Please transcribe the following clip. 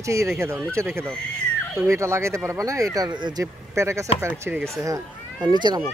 নিচেই রেখে দাও, নিচে রেখে দাও। তুমি এটা লাগাইতে পারবে না, এটার যে প্যারেক আছে প্যারেক ছিঁড়ে গেছে। হ্যাঁ হ্যাঁ, নিচে নামো।